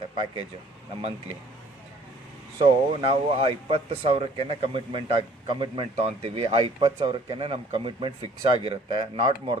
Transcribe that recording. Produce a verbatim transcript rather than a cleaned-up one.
Package ನಮ್ಮ monthly. So ನಾವು ಆ ಇಪ್ಪತ್ತು ಸಾವಿರಕ್ಕೇ ಕಮಿಟ್ಮೆಂಟ್ ಆಗಿ ಕಮಿಟ್ಮೆಂಟ್ ತೊಗೊತೀವಿ. ಆ ಇಪ್ಪತ್ತು ಸಾವಿರಕ್ಕೇ ನಮ್ಮ ಕಮಿಟ್ಮೆಂಟ್ ಫಿಕ್ಸ್ ಆಗಿರುತ್ತೆ, not more.